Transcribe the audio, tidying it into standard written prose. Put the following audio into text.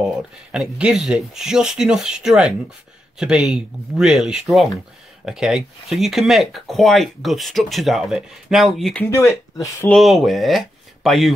And it gives it just enough strength to be really strong. Okay, so you can make quite good structures out of it. Now, you can do it the slow way by